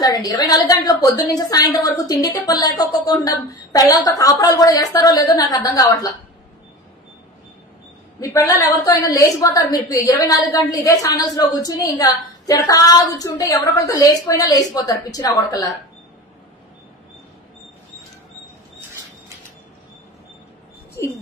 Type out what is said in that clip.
మాట్లాడండి. 24 గంటలు పొద్దున్న నుంచి సాయంత్రం వరకు తిండి తిప్పలు లేకోకుండా పెళ్ళాలతో కాపురాలు కూడా చేస్తారో లేదో నాకు అర్థం కావట్లా. మీ పిల్లలు ఎవరితో అయినా లేచిపోతారు. మీరు 24 గంటలు ఇదే ఛానల్స్ లో కూర్చుని ఇంకా తిడతా కూర్చుంటే ఎవరొకరితో లేచిపోయినా లేచిపోతారు పిచ్చిన కొడకలారు.